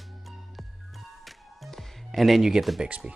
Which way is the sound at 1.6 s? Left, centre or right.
Centre.